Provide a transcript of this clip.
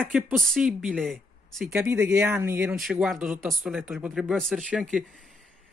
Che è possibile? Sì, capite che anni che non ci guardo sotto a sto letto, ci potrebbero esserci anche.